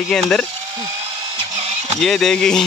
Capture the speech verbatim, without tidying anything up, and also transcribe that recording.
के अंदर ये देखिए।